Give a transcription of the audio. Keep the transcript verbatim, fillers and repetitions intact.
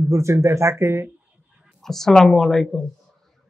চিন্তায় থাকে। আসসালামু আলাইকুম।